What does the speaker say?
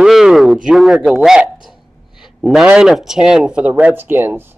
Blue, Junior Galette. 9 of 10 for the Redskins.